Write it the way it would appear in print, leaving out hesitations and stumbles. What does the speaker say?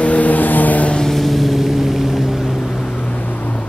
(no speech)